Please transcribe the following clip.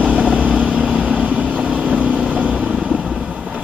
(no speech)